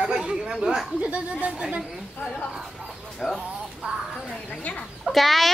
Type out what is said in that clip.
Có gì em được. Được. Cay.